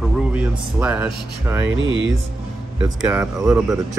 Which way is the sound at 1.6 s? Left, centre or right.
Right.